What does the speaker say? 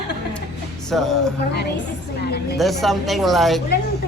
So, there's something like